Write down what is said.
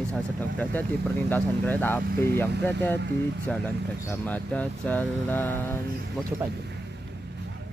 Saya sedang berada di perlintasan kereta api yang berada di Jalan Gajah Mada, Jalan Mojopahit.